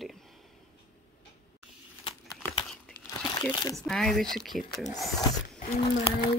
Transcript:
Aqui tem etiquetas. Mais etiquetas. Mais.